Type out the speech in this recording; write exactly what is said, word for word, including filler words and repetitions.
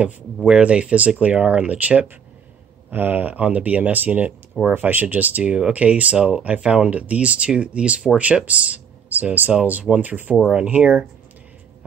Of where they physically are on the chip, uh, on the B M S unit, or if I should just do, okay, so I found these two, these four chips, so cells one through four on here.